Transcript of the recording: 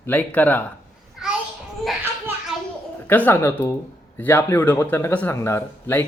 Like करा. कसं सांगणार तू? जे आपले व्हिडिओ बघतात त्यांना कसं सांगणार? लाईक.